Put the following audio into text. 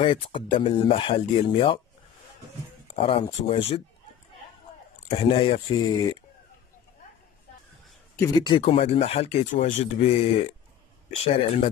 يتقدم المحل ديال 100 راه متواجد هنايا في، كيف قلت لكم هذا المحل كيتواجد بشارع.